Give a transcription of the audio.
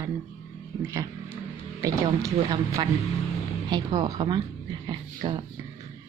นะคะ ไปจองคิวทำฟัน ให้พ่อเขามั้งนะคะ ก็